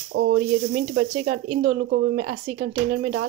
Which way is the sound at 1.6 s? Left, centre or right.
Right.